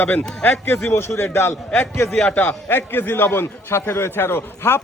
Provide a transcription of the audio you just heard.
যাবেন 1 কেজি মসুরের ডাল, 1 কেজি আটা, 1 কেজি লবণ, সাথে রয়েছে আরো হাফ।